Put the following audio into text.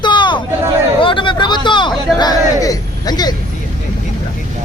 కూటమి ప్రభుత్వం.